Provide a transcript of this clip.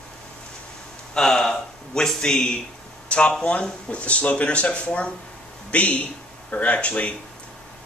With the top one, with the slope-intercept form, B, or actually